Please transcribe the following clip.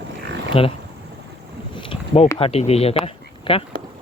હાલે. બહુ ફાટી ગઈ છે કા કા?